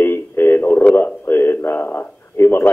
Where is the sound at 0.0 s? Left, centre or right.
Left.